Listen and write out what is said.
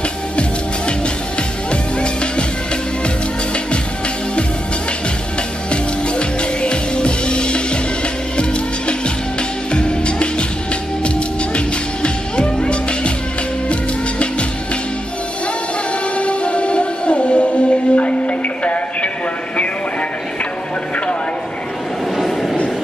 I think about you, love you, and it's filled with pride.